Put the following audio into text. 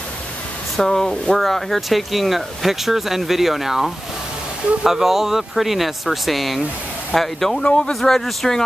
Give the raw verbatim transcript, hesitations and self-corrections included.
So we're out here taking pictures and video now of all the prettiness we're seeing. I don't know if it's registering.